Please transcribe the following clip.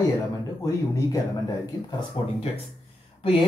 Element ഒരു unique element ആയിരിക്കും corresponding to X. അപ്പോൾ എ.